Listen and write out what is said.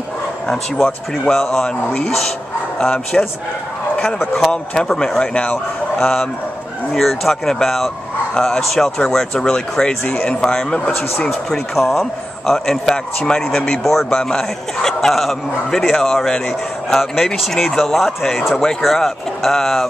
She walks pretty well on leash. She has kind of a calm temperament right now. You're talking about a shelter where it's a really crazy environment, but she seems pretty calm. In fact, she might even be bored by my video already. Maybe she needs a latte to wake her up.